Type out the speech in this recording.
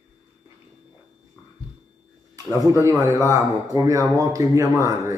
La frutta di mare la amo, come amo anche mia madre.